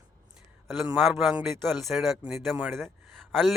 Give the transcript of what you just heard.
ಅಲ್ಲೊಂದು ಮಾರ್ಬಲ್ ಅಂಗಡಿ ಇತ್ತು, ಅಲ್ಲಿ ಸೈಡ್ ಹಾಕಿ ನಿದ್ದೆ ಮಾಡಿದೆ ಅಲ್ಲಿ.